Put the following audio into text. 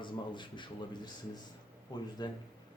Alışmış olabilirsiniz. O yüzden.